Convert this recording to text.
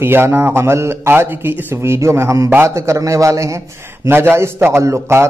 पियाना अमल। आज की इस वीडियो में हम बात करने वाले हैं नाजायज़ ताल्लुकात।